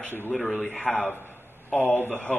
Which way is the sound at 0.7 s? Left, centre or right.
Left.